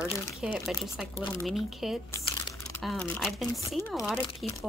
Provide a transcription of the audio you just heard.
Starter kit, but just like little mini kits. I've been seeing a lot of people.